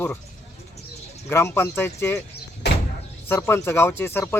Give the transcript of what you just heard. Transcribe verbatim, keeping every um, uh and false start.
ग्रामपंचायतचे सरपंच, गावचे सरपंच.